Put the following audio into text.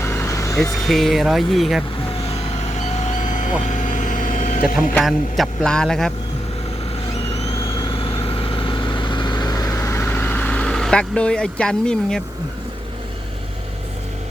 SK 120ครับ โอ้ จะทำการจับปลาแล้วครับ ตักโดยอาจารย์มิมครับ